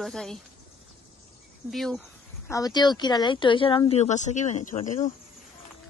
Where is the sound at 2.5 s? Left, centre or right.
Centre.